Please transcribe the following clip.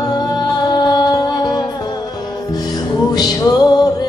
ושורק.